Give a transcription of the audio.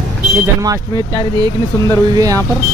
ये जन्माष्टमी तैयारी देखिए कितनी सुंदर हुई है यहाँ पर।